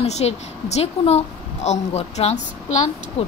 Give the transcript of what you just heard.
মানুষের যে কোনো অঙ্গ ট্রান্সপ্লান্ট।